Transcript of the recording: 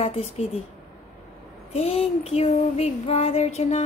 Ate Speedy. Thank you, big brother tonight.